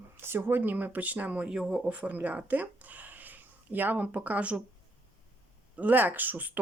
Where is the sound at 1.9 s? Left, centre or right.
Right.